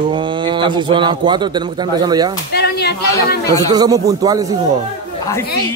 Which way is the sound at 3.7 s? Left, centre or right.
Centre.